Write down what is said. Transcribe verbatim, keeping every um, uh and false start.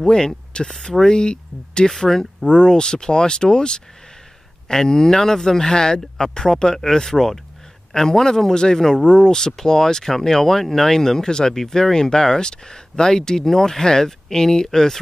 Went to three different rural supply stores and none of them had a proper earth rod. And one of them was even a rural supplies company. I won't name them because they'd be very embarrassed. They did not have any earth